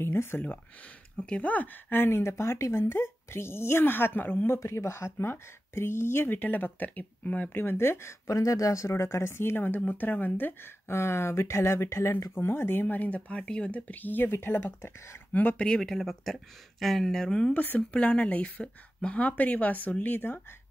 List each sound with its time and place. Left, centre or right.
0.0 s a sound: left
1.1 s speech: left
4.6 s speech: left
12.8 s speech: left
15.3 s speech: left
15.8 s speech: centre
19.2 s speech: left